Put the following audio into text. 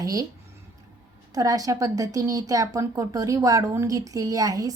आहे. तर अशा पद्धतीने इथे आपण कटोरी वाढवून घेतलेली आहे.